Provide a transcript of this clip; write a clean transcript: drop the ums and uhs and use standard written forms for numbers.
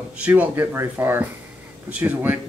She won't get very far, but she's awake.